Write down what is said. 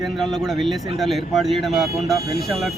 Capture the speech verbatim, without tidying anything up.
కేంద్రాల్లో కూడా విలేజ్ సెంటర్లు ఏర్పాటు చేయడం కాకుండా పెన్షన్లకు.